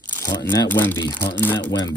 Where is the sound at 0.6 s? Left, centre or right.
Centre.